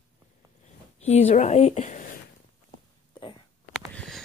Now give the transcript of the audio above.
He's right there.